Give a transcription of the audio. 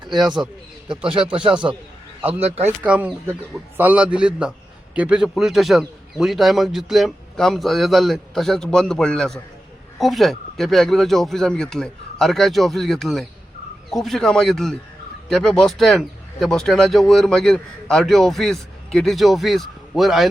हे आसात, ते तशे तशे आसात. अजून कांयच काम ते चालना दिलीच ना. केपेंचें पुलीस स्टेशन म्हज्या टायमाक जितलें काम हें जाल्लें तशेंच बंद पडलें आसा. खुबशें केपें एग्रीकल्चर ऑफीस आमी घेतलें, आर्कायचे ऑफीस घेतलें, खुबशीं कामां घेतली. केपें बस स्टँड, त्या बस स्टँडाच्या वयर मागीर RTO office, केटीचें office, वयर.